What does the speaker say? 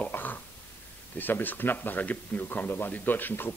Ach, die ist ja bis knapp nach Ägypten gekommen, da waren die deutschen Truppen.